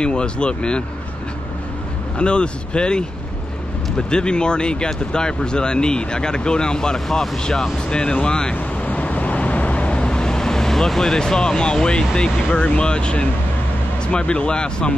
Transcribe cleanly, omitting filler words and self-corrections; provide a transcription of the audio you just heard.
Was, look, man, I know this is petty, but Divvy Mart ain't got the diapers that I need. I gotta go down by the coffee shop and stand in line. Luckily, they saw it my way. Thank you very much. And this might be the last time.